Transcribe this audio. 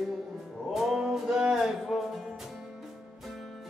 All day for.